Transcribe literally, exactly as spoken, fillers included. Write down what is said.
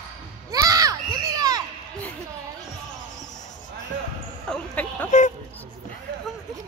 Yeah! Give me that! Oh my god.